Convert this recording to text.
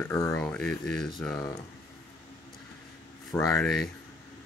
Earl. It is Friday.